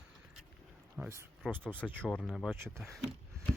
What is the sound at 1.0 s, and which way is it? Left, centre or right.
Speech, centre.